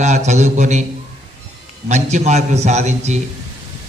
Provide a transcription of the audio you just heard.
చదువుకొని మంచి మార్కులు సాధించి.